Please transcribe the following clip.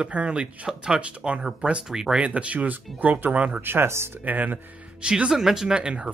Apparently touched on her breast region, right? That she was groped around her chest, and she doesn't mention that in her